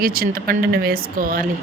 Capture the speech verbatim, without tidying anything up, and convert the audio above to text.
చింతపండుని వేసుకోవాలి.